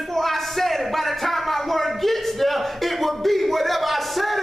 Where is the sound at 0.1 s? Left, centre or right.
Centre.